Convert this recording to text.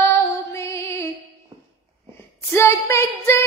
Me. Take me.